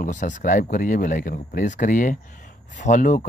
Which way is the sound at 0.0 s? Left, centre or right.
Left.